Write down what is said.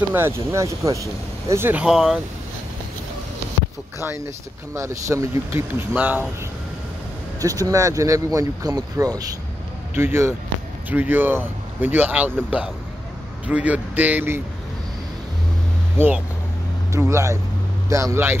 Imagine, let me ask you a question. Is it hard for kindness to come out of some of you people's mouths? Just imagine everyone you come across when you're out and about, through your daily walk through life, down life.